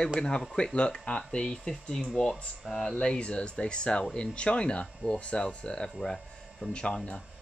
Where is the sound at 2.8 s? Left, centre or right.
Centre.